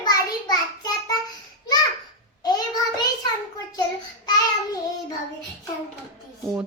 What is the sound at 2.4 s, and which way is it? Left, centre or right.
Child singing, centre.